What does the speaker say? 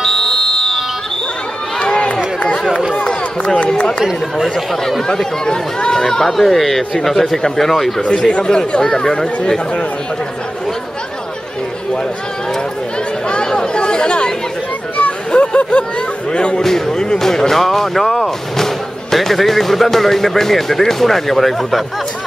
Pasa con el empate y le favorece a Ferro. El empate es campeón. Con el empate, sí, no sé si es campeón hoy, pero sí. Sí, campeón hoy. ¿Hoy campeón hoy? Sí, campeón hoy, con el empate es campeón. Sí, jugar a sostener. Tenemos que ganar. Me voy a morir, hoy me muero. No, no. Tenés que seguir disfrutando lo Independiente. Tenés un año para disfrutar.